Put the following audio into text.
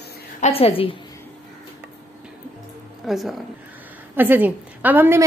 अच्छा जी, अब हमने।